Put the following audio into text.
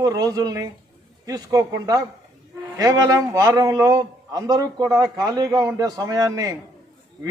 రోజుల్ని తీసుకోకుండా కేవలం వారంలో అందరూ కూడా ఖాళీగా ఉండే సమయాన్ని.